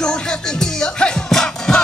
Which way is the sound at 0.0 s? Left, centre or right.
Centre.